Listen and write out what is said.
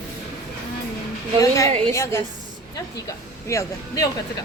The winner is this. 要几个？六个。六个这个。